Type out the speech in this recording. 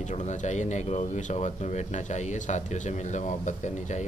जुड़ना चाहिए, नेक लोगों की सोहबत में बैठना चाहिए, साथियों से मिलकर मोहब्बत करनी चाहिए।